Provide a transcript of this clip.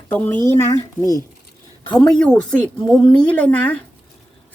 ตรงนี้นะ นี่ เขาไม่อยู่สิทธิ์มุมนี้เลยนะ